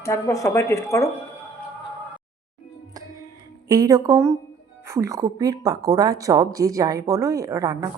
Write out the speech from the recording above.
একবার সবাই টেস্ট করো। এই রকম ফুলকপির পাকোড়া, চপ, যে যাই বলো, রান্না।